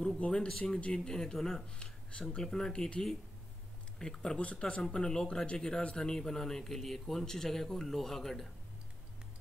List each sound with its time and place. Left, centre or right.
0.2 s speech: centre
0.5 s speech: centre
0.7 s speech: left